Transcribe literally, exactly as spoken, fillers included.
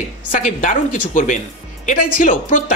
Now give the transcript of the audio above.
সাকিব দারুণ কিছু করবেন, এটাই ছিল প্রত্যাশা।